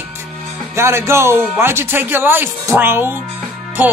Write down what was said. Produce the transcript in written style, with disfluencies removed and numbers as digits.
Gotta go. Why'd you take your life, bro?